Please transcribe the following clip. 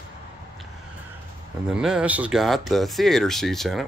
And then this has got the theater seats in it.